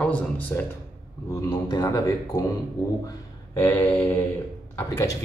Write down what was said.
Usando, certo? Não tem nada a ver com o aplicativo.